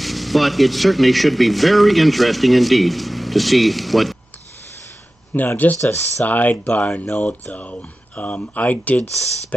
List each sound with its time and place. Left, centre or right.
0.0 s speech: centre
5.3 s speech: left